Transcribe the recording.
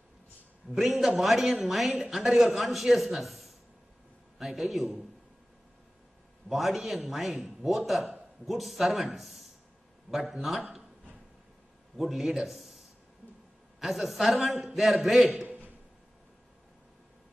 Bring the body and mind under your consciousness. I tell you, body and mind both are good servants, but not good leaders. As a servant, they are great.